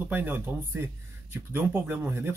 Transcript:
Do painel. Então você, tipo, deu um problema no relé.